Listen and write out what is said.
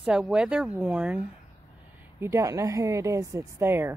So weather-worn, you don't know who it is that's there.